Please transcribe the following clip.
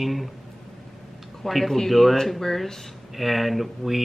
Quite people do it. YouTubers. And we